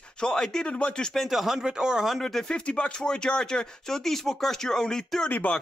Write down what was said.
So I didn't want to spend 100 or 150 bucks for a charger, so these will cost you only 30 bucks.